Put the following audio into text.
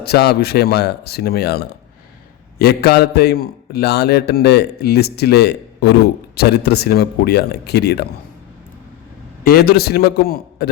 ചർച്ചാ വിഷയമായ സിനിമയാണ്. എക്കാലത്തെയും ലാലേട്ടന്റെ ലിസ്റ്റിലെ ഒരു ചരിത്ര സിനിമ കൂടിയാണ് കിരീടം. ഏതൊരു സിനിമക്കും.